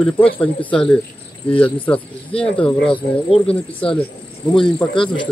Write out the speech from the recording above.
Были против, они писали и администрация президента, в разные органы писали, но мы им показывали, что.